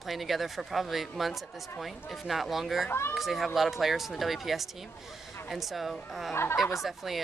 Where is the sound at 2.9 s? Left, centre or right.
Left.